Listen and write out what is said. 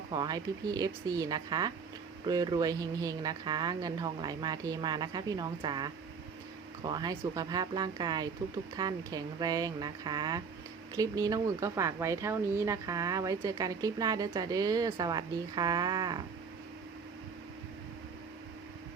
ขอให้พี่ๆ FC นะคะ รวยๆเฮงๆนะคะ เงินทองไหลมาเทมานะคะ พี่น้องจ๋า ขอให้สุขภาพร่างกายทุกๆท่านแข็งแรงนะคะ คลิปนี้น้องอุ่นก็ฝากไว้เท่านี้นะคะ ไว้เจอกันคลิปหน้าเด้อจ้าเด้อสวัสดีค่ะ